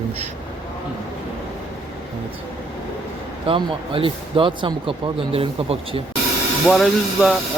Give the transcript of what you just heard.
Evet. Tamam Ali, dağıt sen bu kapağı, gönderelim kapakçıya. Bu aracımızda.